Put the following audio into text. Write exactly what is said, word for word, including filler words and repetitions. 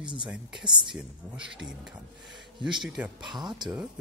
Sein Kästchen, wo er stehen kann. Hier steht der Pate.